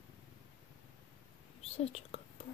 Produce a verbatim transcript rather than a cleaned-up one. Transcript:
You're such a good boy.